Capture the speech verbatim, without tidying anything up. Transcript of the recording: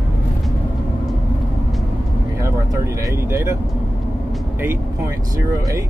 We have our thirty to eighty data, eight point zero eight.